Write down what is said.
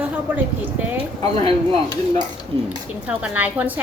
เฮาบ่ได้ผิดเด้ เอาไปให้ลูกน้องกินเนาะ กินข้าวกันหลายคนแ